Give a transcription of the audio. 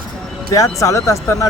त्या चालत असताना.